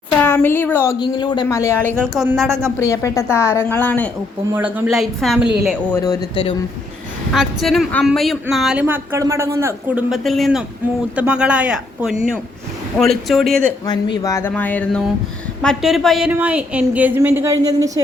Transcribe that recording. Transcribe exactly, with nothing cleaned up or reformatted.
Family വ്ളോഗിങ്ങിലൂടെ മലയാളികൾക്ക് ഒന്നടങ്കം പ്രിയപ്പെട്ട താരങ്ങളാണ് ഉപ്പും മുളകും ലൈറ്റ് ഫാമിലിയിലെ ഓരോരുത്തരും. അച്ഛനും അമ്മയും നാല് മക്കളുമടങ്ങുന്ന കുടുംബത്തിൽ നിന്നും മൂത്ത മകളായ പൊന്നു ഒളിച്ചോടിയത് വൻ വിവാദമായിരുന്നു. മറ്റൊരു പയ്യനുമായി എൻഗേജ്മെന്റ് കഴിഞ്ഞതിന്.